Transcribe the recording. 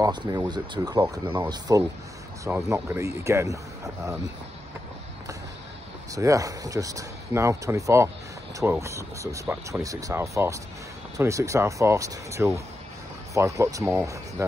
Last meal was at 2 o'clock and then I was full, so I was not going to eat again. So yeah, just now 24, 12, so it's about 26-hour fast. 26-hour fast till 5 o'clock tomorrow. Then